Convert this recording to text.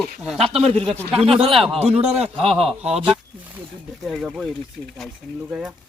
যাত্রা মেরে দিবি। দুনুডারা। হ্যাঁ। দুনুডারা। হ্যাঁ। দুধ দেয়া যাবো এরিসি গাইছেন লুগাইয়া।